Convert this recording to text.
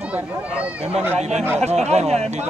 Vam venir el divendres, no, bueno,